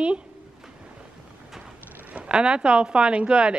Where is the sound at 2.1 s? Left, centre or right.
Right.